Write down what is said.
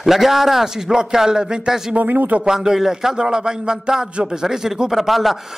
La gara si sblocca al 20° minuto quando il Caldarola va in vantaggio, Pesaresi recupera palla